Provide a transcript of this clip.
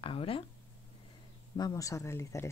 Ahora vamos a realizar.